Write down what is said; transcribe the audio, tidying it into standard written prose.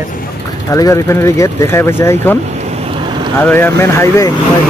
Dhaligaon refinery gate দেখাই পাইছে সেইখন। আৰু এয়া মেইন হাইৱে।